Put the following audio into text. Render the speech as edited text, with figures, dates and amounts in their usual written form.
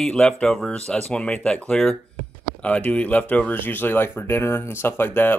Eat leftovers. I just want to make that clear. I do eat leftovers usually like for dinner and stuff like that.